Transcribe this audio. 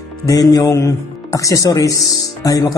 Then yung accessories ay